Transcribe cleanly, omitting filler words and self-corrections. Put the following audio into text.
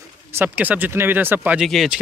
सब के सब जितने भी थे सब पाजी की एज।